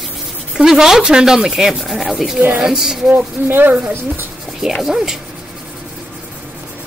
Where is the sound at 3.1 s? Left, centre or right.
Right.